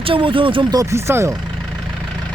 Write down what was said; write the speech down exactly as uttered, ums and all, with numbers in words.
일 점 오 톤은 좀 더 비싸요.